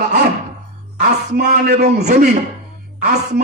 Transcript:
আরদ, আসমান এবং জমিন, আসমান।